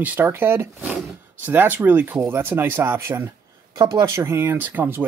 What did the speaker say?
Stark head. So that's really cool. That's a nice option. Couple extra hands. Comes with.